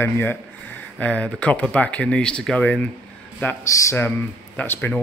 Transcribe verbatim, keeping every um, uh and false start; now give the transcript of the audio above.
Yet. Uh, the copper backing needs to go in. That's um, that's been